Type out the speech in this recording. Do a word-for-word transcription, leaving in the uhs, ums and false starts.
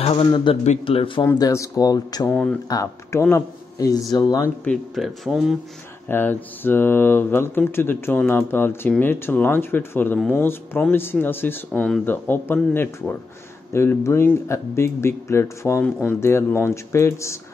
Have another big platform that's called TonUp. TonUp is a launchpad platform. As uh, welcome to the TonUp ultimate launchpad for the most promising assets on the open network. They will bring a big big platform on their launchpads.